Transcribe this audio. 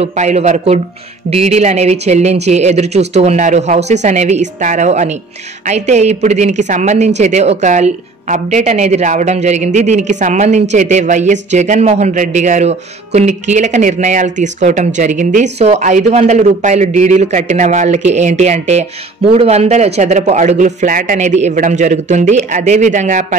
రూపాయల వరకు డీడీలు అనేవి చెల్లించి ఎదురు చూస్తూ ఉన్నారు, హౌసెస్ అనేవి ఇస్తారో అని. అయితే ఇప్పుడు దీనికి సంబంధించి అయితే ఒక అప్డేట్ అనేది రావడం జరిగింది. దీనికి సంబంధించి అయితే వైఎస్ జగన్మోహన్ రెడ్డి గారు కొన్ని కీలక నిర్ణయాలు తీసుకోవటం జరిగింది. సో 500 రూపాయలు డీడీలు కట్టిన వాళ్ళకి ఏంటి అంటే 300 చదరపు అడుగులు ఫ్లాట్ అనేది ఇవ్వడం జరుగుతుంది. అదేవిధంగా